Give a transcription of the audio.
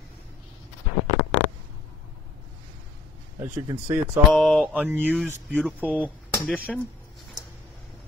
As you can see, it's all unused, beautiful condition.